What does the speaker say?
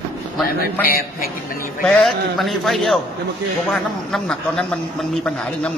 มัน แพ้กิจมณี แพ้กิจมณีไฟต์เดียว เพราะว่าน้ำหนักตอนนั้นมันมีปัญหาเรื่องน้ำ